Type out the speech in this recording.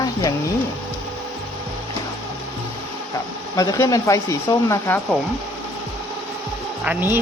อย่างนี้ ครับมันจะขึ้นเป็นไฟสีส้มนะครับผม อันนี้